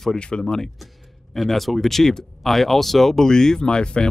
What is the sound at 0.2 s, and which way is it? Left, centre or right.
Speech, left.